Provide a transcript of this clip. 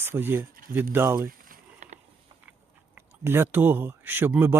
Своє віддали. Для того, щоб ми